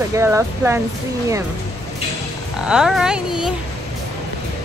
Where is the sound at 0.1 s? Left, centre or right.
Centre.